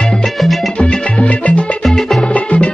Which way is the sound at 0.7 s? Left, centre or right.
Left.